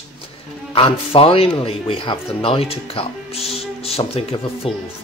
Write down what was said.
And finally, we have the Knight of Cups, something of a fool.